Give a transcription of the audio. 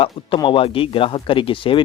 ಉತ್ತಮವಾಗಿ ಗ್ರಾಹಕರಿಗೆ ಸೇವೆ.